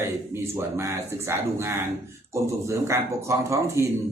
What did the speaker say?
มีส่วนมาศึกษาดูงานกรมส่งเสริมการปกครองท้องถิ่น